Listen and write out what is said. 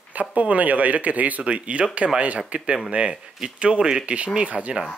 Top 부분은 얘가 이렇게 돼 있어도 이렇게 많이 잡기 때문에 이쪽으로 이렇게 힘이 가진 않죠.